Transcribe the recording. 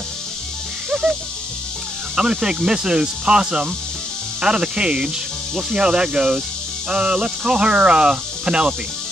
I'm gonna take Mrs. Possum out of the cage. We'll see how that goes. Let's call her Penelope.